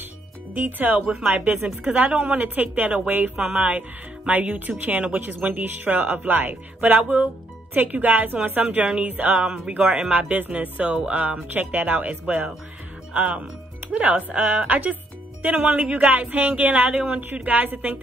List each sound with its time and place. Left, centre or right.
0.6 s speech: right
8.6 s speech: right
11.4 s speech: right
17.2 s speech: right